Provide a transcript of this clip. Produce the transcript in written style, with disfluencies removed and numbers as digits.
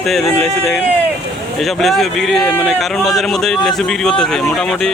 লেচু দেখেন, এসব লেচু বিক্রি মানে কারণ বাজারের মধ্যে লেচু বিক্রি করতেছে মোটামুটি।